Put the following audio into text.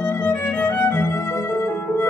(no speech)